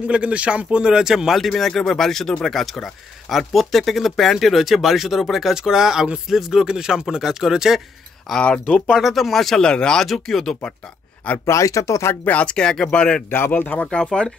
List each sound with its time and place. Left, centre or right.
0.0 s speech: right; by 1.5 s centre
1.5 s speech: centre
8.4 s speech: left
8.9 s speech: centre
9.7 s speech: centre
10.0 s speech: centre
11.3 s speech: left
12.3 s speech: left
12.5 s speech: centre
13.5 s speech: left
13.8 s speech: centre